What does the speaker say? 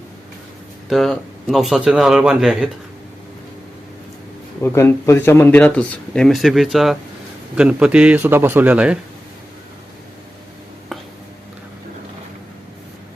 तर नवसाचे नारळ बांधले आहेत व गणपतीच्या मंदिरातच MSCBचा गणपतीसुद्धा बसवलेला आहे.